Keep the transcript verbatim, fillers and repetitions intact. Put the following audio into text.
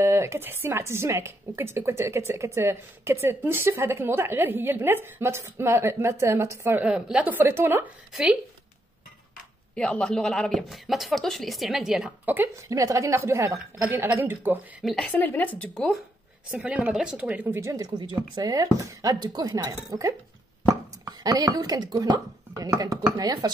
كتحسي مع تجمعك وكت كت كت كت كتنشف هذاك الموضع. غير هي البنات ما تف... ما ما, ما تفر... لا تفرطون في، يا الله اللغة العربية، ما تفرطوش في الاستعمال ديالها. OK البنات، غادي ناخذوا هذا، غادي غادي ندكوه. من الأحسن البنات تدكوه، سمحوا لي أنا ما بغيتش نطول عليكم فيديو، ندير لكم فيديو قصير. غتدكوه هنايا. OK، انايا الأول كندكوه هنا، يعني كندكوه هنايا.